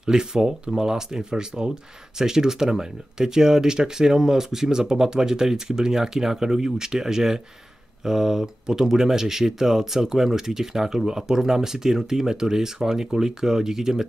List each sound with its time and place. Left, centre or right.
0.0 s speech: centre